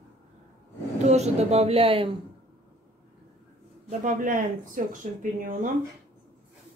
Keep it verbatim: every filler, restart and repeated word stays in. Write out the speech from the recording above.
Тоже добавляем, добавляем все к шампиньонам.